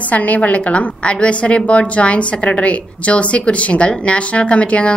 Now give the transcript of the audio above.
Sunny Vallikkalam, advisory board joint secretary Josy Kurisinkal, national committee അംഗം.